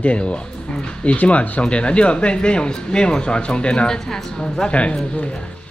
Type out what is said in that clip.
电有无？伊这马是充电啊，你若免用线充电啊。嘿。